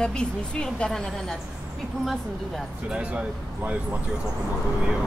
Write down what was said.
Business, you look that and that and that. People mustn't do that. So that's why is what you were talking about earlier.